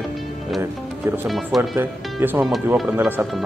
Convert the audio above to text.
Quiero ser más fuerte, y eso me motivó a aprender las artes.